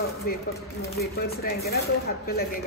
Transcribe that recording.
Vapours रहेंगे ना तो हाथ पे लगेगा।